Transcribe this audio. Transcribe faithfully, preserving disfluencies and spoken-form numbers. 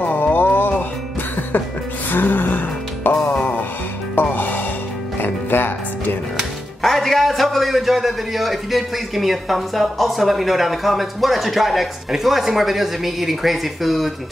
Oh. Oh. Oh. And that's dinner. Alright, you guys, hopefully you enjoyed that video. If you did, please give me a thumbs up. Also, let me know down in the comments what I should try next. And if you want to see more videos of me eating crazy foods and